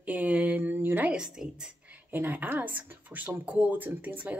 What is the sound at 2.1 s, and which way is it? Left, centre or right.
Speech, right.